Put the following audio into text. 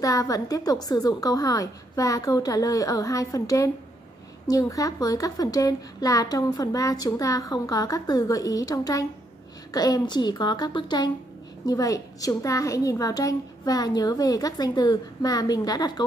Ta vẫn tiếp tục sử dụng câu hỏi và câu trả lời ở hai phần trên. Nhưng khác với các phần trên là trong phần 3 chúng ta không có các từ gợi ý trong tranh. Các em chỉ có các bức tranh. Như vậy, chúng ta hãy nhìn vào tranh và nhớ về các danh từ mà mình đã đặt câu.